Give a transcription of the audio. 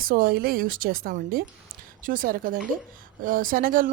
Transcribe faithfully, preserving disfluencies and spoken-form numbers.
ఆయిలే use చేస్తామండి. చూసారు కదండి, శనగలు.